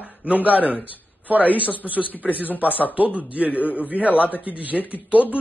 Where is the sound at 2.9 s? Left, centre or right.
Right.